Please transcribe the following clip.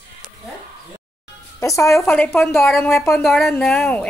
Pessoal, eu falei Pandora, não é Pandora, não.